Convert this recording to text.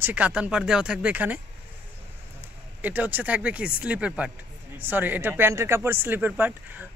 হচ্ছে কাতান পাড় দেওয়া থাকবে এখানে। এটা হচ্ছে থাকবে কি স্লিপের পার্ট, সরি এটা প্যান্টের কাপড়, স্লিপের পার্ট।